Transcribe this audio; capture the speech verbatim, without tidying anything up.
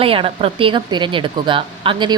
യാണ് പ്രത്യേകം തിരഞ്ഞെടുക്കുക. അങ്ങനെ.